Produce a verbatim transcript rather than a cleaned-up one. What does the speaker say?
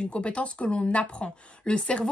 Une compétence que l'on apprend. Le cerveau